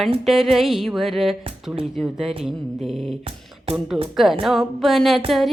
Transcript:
ಬಂಟರೈವರ ತುಳಿದುದರಿಂದೆ ತುಂಟುಕನೊಬ್ಬನ.